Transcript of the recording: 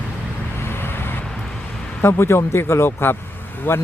ท่านผู้ชมที่เคารพครับวัน